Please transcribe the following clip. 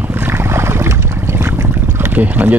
Oke, lanjut.